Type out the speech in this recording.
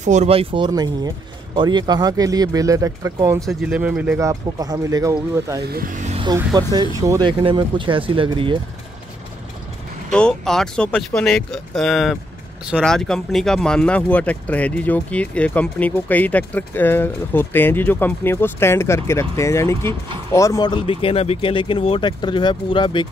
4x4 नहीं है। और ये कहाँ के लिए बिल है ट्रैक्टर, कौन से ज़िले में मिलेगा आपको, कहाँ मिलेगा वो भी बताएंगे। तो ऊपर से शो देखने में कुछ ऐसी लग रही है। तो 855 एक स्वराज कंपनी का मानना हुआ ट्रैक्टर है जी, जो कि कंपनी को कई ट्रैक्टर होते हैं जी जो कंपनियों को स्टैंड करके रखते हैं, यानी कि और मॉडल बिके ना बिके लेकिन वो ट्रैक्टर जो है पूरा बिक।